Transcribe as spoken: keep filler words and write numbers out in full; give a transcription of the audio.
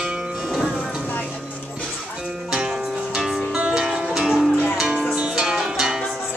Right, okay. I think they might want to. Yeah, this is, uh, this is.